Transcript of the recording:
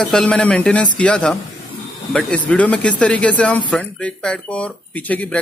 कल मैंने मेंटेनेंस किया था, बट इस वीडियो में किस तरीके से हम front brake pad को और पीछे की ब्रेक।